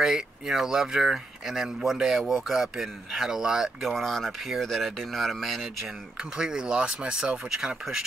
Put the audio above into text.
Great, you know, loved her, and then one day I woke up and had a lot going on up here that I didn't know how to manage and completely lost myself, which kind of pushed